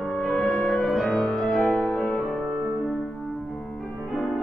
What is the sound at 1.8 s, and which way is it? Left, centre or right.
Music, left.